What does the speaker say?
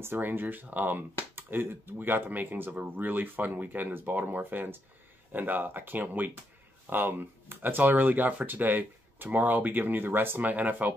The Rangers. We got the makings of a really fun weekend as Baltimore fans, and I can't wait. That's all I really got for today. Tomorrow I'll be giving you the rest of my NFL